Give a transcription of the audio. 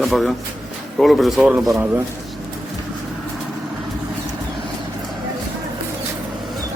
பாருங்க, எவ்வளோ பெரிய சோறுன்னு பாருங்க. அது.